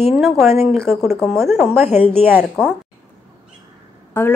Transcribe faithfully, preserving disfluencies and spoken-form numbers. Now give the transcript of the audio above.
இன்னும் குழந்தைங்களுக்கு கொடுக்கும்போது ரொம்ப ஹெல்த்தியாக இருக்கும். அவ்வளோ.